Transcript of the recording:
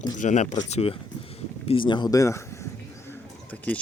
Вже не працює. Пізня година. Такий.